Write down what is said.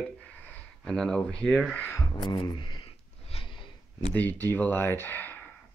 And then over here, the Divalite.